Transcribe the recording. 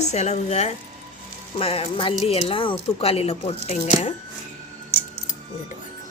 செலவுக மல்லி எல்லாம் தூக்காளியில் போட்டேங்க. இங்கிட்டு.